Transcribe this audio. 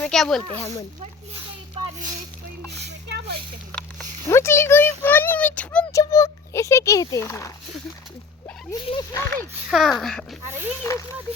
में क्या बोलते हैं हमन? मछली गई पानी में, इसको इंग्लिश में क्या बोलते हैं? मछली गई पानी में छपुक छपुक, ऐसे कहते हैं। इंग्लिश मध्ये? हाँ। अरे, इंग्लिश मध्ये।